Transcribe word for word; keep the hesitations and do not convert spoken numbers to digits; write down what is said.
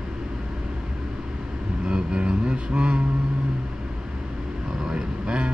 A little bit on this one. All the way to the back.